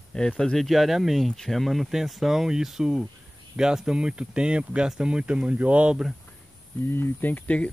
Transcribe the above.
Fazer diariamente, é manutenção, isso gasta muito tempo, gasta muita mão de obra e tem que ter.